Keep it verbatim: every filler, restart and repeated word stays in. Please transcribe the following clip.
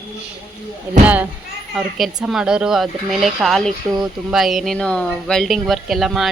ಎಲ್ಲ ಅವ್ರು ಕೆಲಸ ಮಾಡೋರು ಅದ್ರ ಮೇಲೆ ಕಾಲಿಟ್ಟು ತುಂಬ ಏನೇನೋ ವೆಲ್ಡಿಂಗ್ ವರ್ಕ್ ಎಲ್ಲ ಮಾಡಿ.